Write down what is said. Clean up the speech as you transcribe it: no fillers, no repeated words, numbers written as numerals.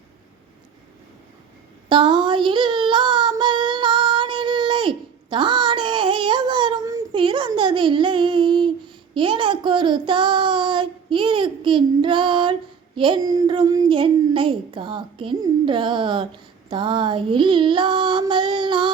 தாயில்லாமல் நான் இல்லை, தானே எவரும் பிறந்ததில்லை. எனக்கொரு தாய் இருக்கின்றாள், என்றும் என்னை காக்கின்றாள். தாயில்லாமல்.